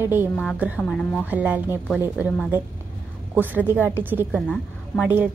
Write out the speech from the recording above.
ആഗ്രഹമാണ് മോഹൻലാലിനെ പോലെ ഒരു മകൻ. കുസൃതി കാട്ടി ചിരിക്കുന്ന, മടിയിൽ.